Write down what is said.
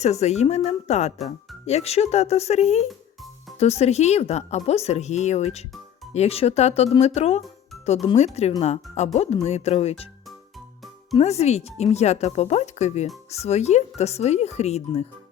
За іменем тата. Якщо тато Сергій, то Сергіївна або Сергійович. Якщо тато Дмитро, то Дмитрівна або Дмитрович. Назвіть ім'я та по батькові своє та своїх рідних.